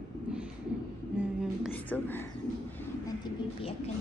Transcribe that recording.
Lepas tu nanti baby akan.